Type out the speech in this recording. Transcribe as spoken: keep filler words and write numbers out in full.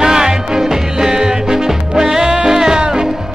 Right to the left. Well.